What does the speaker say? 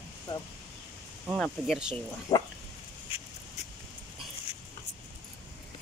На, подержи его.